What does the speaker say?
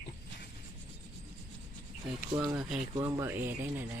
ไขควงกับไขควงบ่าวเอได้ไหน